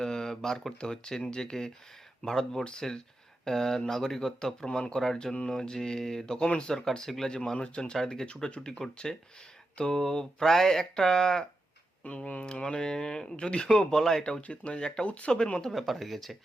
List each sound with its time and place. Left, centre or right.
0.0 s a sound: centre
0.8 s speech: centre
8.0 s speech: centre
8.3 s speech: left
9.1 s speech: centre
12.0 s speech: left; by 14.3 s centre
14.4 s speech: left
15.7 s speech: centre